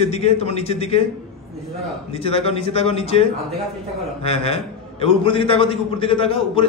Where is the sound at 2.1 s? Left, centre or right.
Centre.